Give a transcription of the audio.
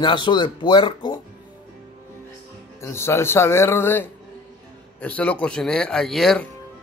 Espinazo de puerco en salsa verde. Este lo cociné ayer.